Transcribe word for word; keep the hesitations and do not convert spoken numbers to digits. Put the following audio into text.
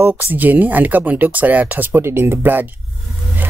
Oxygen and carbon dioxide are transported in the blood.